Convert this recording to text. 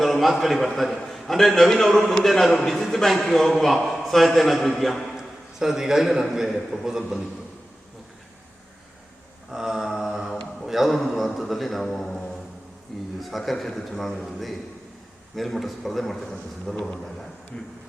ಮಾತುಗಳು ಬರ್ತಾ ಇದೆ. ಅಂದ್ರೆ ನವೀನ್ ಅವರು ಮುಂದೆ ಏನಾದ್ರು DCC ಬ್ಯಾಂಕಿಗೆ ಹೋಗುವ ಸಾಧ್ಯತೆ ಏನಾದರೂ ಇದೆಯಾ? ಸರ್, ಅದು ಈಗಾಗಲೇ ನನಗೆ ಪ್ರಪೋಸಲ್ ಬಂದಿತ್ತು. ಯಾವುದೋ ಒಂದು ಹಂತದಲ್ಲಿ ನಾವು ಈ ಸಹಕಾರ ಕ್ಷೇತ್ರ ಚುನಾವಣೆಯಲ್ಲಿ ಮೇಲ್ಮಟ್ಟ ಸ್ಪರ್ಧೆ ಮಾಡ್ತಕ್ಕಂಥ ಸಂದರ್ಭ ಬಂದಾಗ.